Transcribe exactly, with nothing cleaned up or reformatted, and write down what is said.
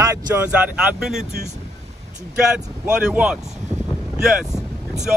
Actions and abilities to get what they want. Yes, it's your.